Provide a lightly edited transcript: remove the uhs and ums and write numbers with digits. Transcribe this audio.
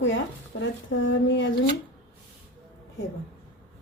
बघूया परत मी अजून हे बघ.